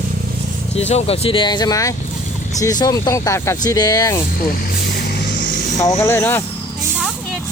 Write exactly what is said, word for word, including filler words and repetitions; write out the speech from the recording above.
สีส้มกับสีแดงใช่ไหม สีส้มต้องตัดกับสีแดงคุณ เขากันเลยเนาะ เป็นท้องผิด